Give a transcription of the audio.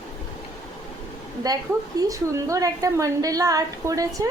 দেখো কি সুন্দর একটা মান্ডালা আর্ট করেছে।